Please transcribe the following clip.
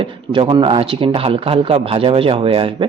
যখন চিকেনটা হালকা হালকা ভাজা ভাজা হয়ে আসবে।